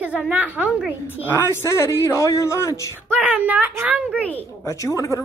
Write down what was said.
Because I'm not hungry, Teach. I said eat all your lunch. But I'm not hungry. But you want to go to